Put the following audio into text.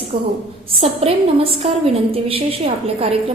हो, सप्रेम नमस्कार. विनंती विशेष आपल्या कार्यक्रम.